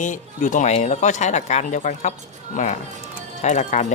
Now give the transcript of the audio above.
อยู่ตรงไหน แล้วก็ใช้หลักการเดียวกันครับมา ใช้หลักการ